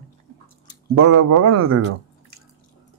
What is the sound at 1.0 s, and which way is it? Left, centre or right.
Speech, right.